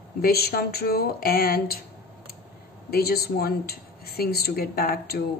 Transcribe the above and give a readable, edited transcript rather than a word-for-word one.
Wish come true, and they just want things to get back to